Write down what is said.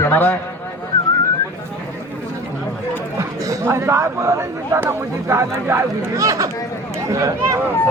येणार आहे. काय बोलायला?